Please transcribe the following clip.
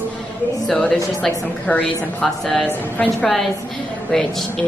So there's just like some curries and pastas and french fries, which